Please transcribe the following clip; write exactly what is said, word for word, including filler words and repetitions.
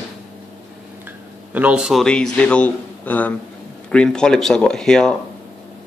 And also these little um, green polyps I got here.